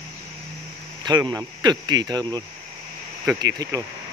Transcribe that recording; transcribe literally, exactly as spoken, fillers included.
Thơm lắm, cực kỳ thơm luôn, cực kỳ thích luôn.